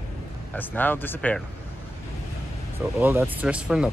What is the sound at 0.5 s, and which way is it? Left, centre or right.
Speech, centre.